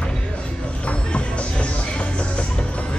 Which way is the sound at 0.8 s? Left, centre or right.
Left.